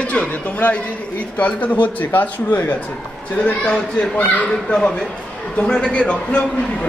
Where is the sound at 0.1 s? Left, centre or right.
Left.